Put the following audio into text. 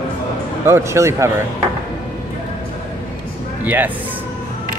Oh, chili pepper. Yes.